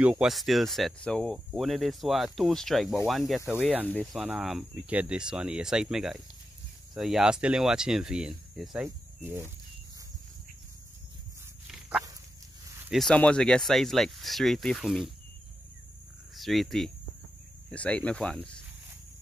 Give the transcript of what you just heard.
Yoke was still set. So only this one, two strike, but one get away, and this one we get this one here. Sight me guys. So y'all still in watching vain. You sight? Yeah. This one was get size like straight for me. Straight. You sight me fans.